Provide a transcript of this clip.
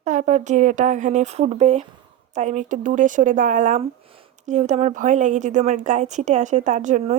তারপর জিরেটা এখানে ফুটবে, তাই আমি একটু দূরে সরে দাঁড়ালাম, যেহেতু আমার ভয় লাগে যদি আমার গায়ে ছিটে আসে তার জন্য।